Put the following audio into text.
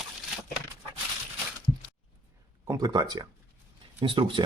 Комплектація. Інструкція.